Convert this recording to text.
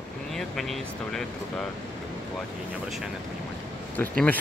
Нет, мне не составляет труда, как бы, платье, я не обращаю на это внимания. То есть не мешает?